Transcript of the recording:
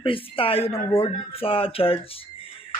Priest tayo ng word sa church.